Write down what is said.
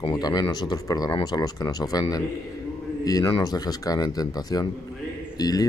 Como también nosotros perdonamos a los que nos ofenden, y no nos dejes caer en tentación, y